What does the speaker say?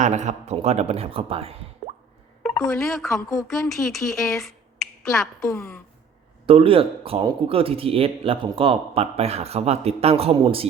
นะครับ ผมก็double tap เข้าไป ตัวเลือกของ Google TTS กลับปุ่ม ตัวเลือกของ Google TTS และผมก็ปัดไปหาคำว่าติดตั้งข้อมูลเสี